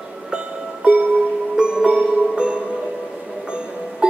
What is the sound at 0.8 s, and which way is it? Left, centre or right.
Music, right.